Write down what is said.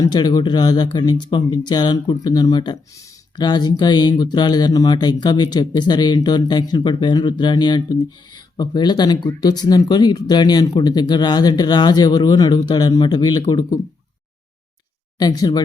చెడగొట్టి రాజు అక్కడి నుంచి పంపించేయాలనుకుంటుందనమాట. రాజు ఇంకా ఏం గుర్తురాలేదన్నమాట. ఇంకా మీరు చెప్పేశారు ఏంటో అని టెన్షన్ పడిపోయాను రుద్రాణి అంటుంది. ఒకవేళ తనకు గుర్తొచ్చిందనుకొని రుద్రాణి అనుకుంటుంది. ఇంకా రాజు అంటే రాజు ఎవరు అని అడుగుతాడనమాట వీళ్ళ కొడుకు. టెన్షన్ పడి.